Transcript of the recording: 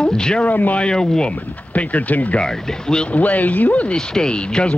Jeremiah Woman, Pinkerton Guard. Well, why are you on the stage? Because